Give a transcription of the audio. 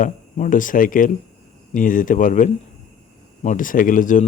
Motorcycle নিয়ে যেতে পারবেন। মোটরসাইকেলের জন্য।